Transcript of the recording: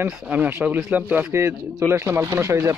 আমি আশরাফুল ইসলাম। তো আজকে চলে আসলাম আলপনা শাড়ি।